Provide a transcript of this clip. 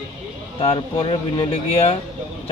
তারপরে পিন হলে গিয়া।